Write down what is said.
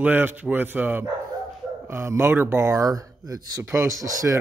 Lift with a motor bar that's supposed to sit